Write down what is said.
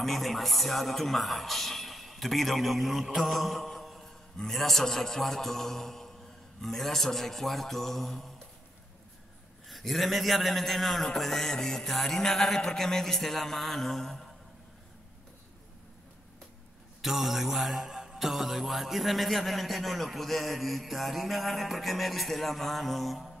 Mí demasiado too much. Te pido un minuto, me das hora y cuarto, me das hora y cuarto. Irremediablemente no lo puede evitar y me agarré porque me diste la mano. Todo igual, todo igual. Irremediablemente no lo pude evitar y me agarré porque me diste la mano.